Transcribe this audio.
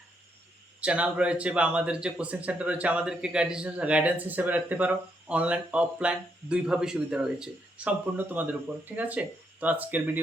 Channel রয়েছে বা আমাদের যে কোচিং সেন্টার রয়েছে, আমাদেরকে গাইডেন্স হিসেবে রাখতে পারো। অনলাইন, অফলাইন দুইভাবেই সুবিধা রয়েছে, সম্পূর্ণ তোমাদের উপর, ঠিক আছে? তো আজকের ভিডিও।